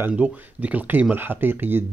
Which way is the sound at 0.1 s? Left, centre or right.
Right.